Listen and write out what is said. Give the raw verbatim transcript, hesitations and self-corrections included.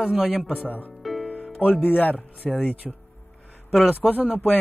No hayan pasado. Olvidar, se ha dicho. Pero las cosas no pueden.